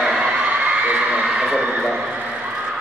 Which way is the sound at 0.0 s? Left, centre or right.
Centre.